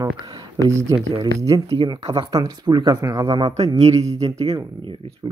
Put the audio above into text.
Резидент, иә, резидент деген Қазақстан Республикасының азаматы, не резидент деген.